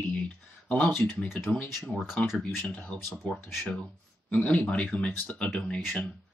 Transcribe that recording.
Allows you to make a donation or contribution to help support the show. And anybody who makes a donation